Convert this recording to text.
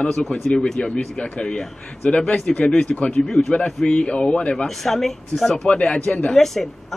Also continue with your musical career. So the best you can do is to contribute, whether free or whatever, Sammy, to support the agenda. Listen.